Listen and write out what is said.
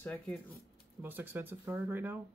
Second most expensive card right now.